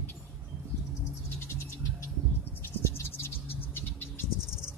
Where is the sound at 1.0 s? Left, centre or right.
Left.